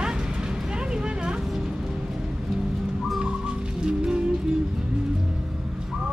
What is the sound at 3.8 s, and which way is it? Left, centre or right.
Music, centre.